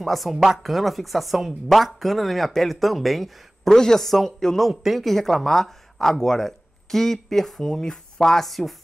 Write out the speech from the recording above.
Perfumação bacana, fixação bacana na minha pele também. Projeção, eu não tenho que reclamar. Agora, que perfume fácil,